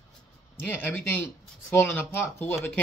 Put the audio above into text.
Yeah, everything's falling apart for whoever came.